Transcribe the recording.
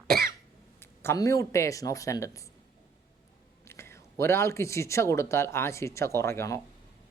Commutation of sentence. ഒരാൾക്ക് ശിക്ഷ കൊടുത്താൽ ആ ശിക്ഷ കുറയ്ക്കണോ?